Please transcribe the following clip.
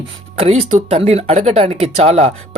క్రీస్తు తండ్రిని అడగటానికి చాలా